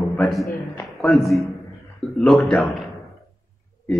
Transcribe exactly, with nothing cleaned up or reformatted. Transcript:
But kwanzi lockdown.